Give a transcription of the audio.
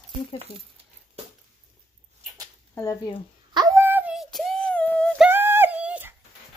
Give me a kissy. I love you. I love you too, Daddy.